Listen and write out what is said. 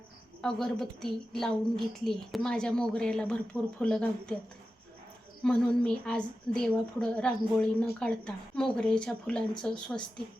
अगरबत्ती लावून घेतली. माझ्या मोगऱ्याला भरपूर फुलं गावत्यात, म्हणून मी आज देवापुढं रांगोळी न काढता मोगऱ्याच्या फुलांचं स्वस्तिक.